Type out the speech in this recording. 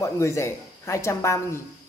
Mọi người rẻ 230.000.